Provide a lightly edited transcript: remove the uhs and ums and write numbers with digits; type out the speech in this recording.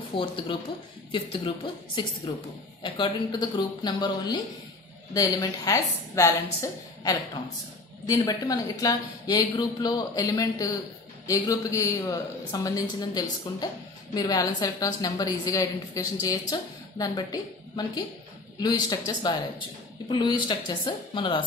Fourth group, fifth group, sixth group. According to the group number only the element has valence electrons. దీన్ని బట్టి మనం ఇట్లా ఏ గ్రూప్లో element ఏ గ్రూప్కి సంబంధించిందని తెలుసుకుంటే మీరు valence electrons number ఈజీగా ఐడెంటిఫికేషన్ చేయొచ్చు. దాన్ని బట్టి మనకి లూయిస్ స్ట్రక్చర్స్ బాగా రాయొచ్చు. ఇప్పుడు లూయిస్ స్ట్రక్చర్స్ మనం రాసుకుందాం.